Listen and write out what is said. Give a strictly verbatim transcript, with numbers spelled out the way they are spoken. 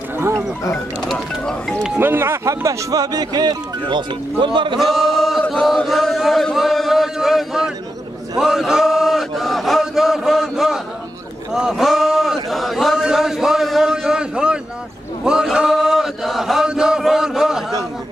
من معاه حبه شفاه بيكيل والبرق.